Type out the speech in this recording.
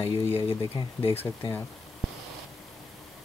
आई हुई है, ये देखें, देख सकते हैं आप।